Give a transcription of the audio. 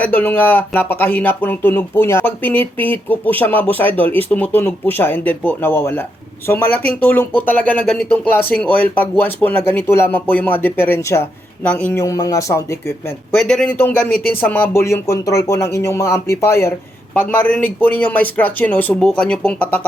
Idol, nung napakahina po ng tunog po niya. Pag pinihit-pihit ko po siya, mga boss idol, is tumutunog po siya and then po nawawala. So malaking tulong po talaga ng ganitong klaseng oil pag once po na ganito lamang po yung mga diferensya ng inyong mga sound equipment. Pwede rin itong gamitin sa mga volume control po ng inyong mga amplifier. Pag marinig po ninyo may scratch yun, subukan nyo pong patakan.